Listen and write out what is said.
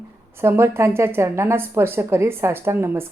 समर्थांच्या चरणांना स्पर्श करीत साष्टांग नमस्कार.